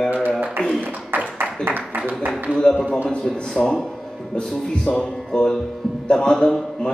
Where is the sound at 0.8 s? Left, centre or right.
Right.